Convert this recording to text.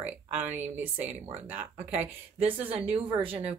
I don't even need to say any more than that. Okay, this is a new version of